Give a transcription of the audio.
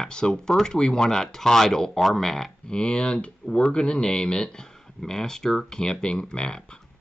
So first we want to title our map, and we're going to name it Master Camping Map.